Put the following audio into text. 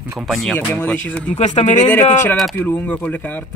In compagnia. Sì, abbiamo deciso In questa di vedere chi ce l'aveva più lungo con le carte.